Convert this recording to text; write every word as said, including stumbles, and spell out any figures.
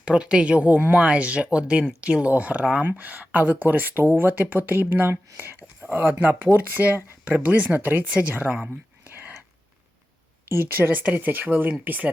Проте його майже один кілограм, а використовувати потрібна одна порція приблизно тридцять грам. І через тридцять хвилин після